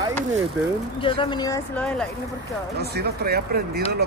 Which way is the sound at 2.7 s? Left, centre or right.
Right.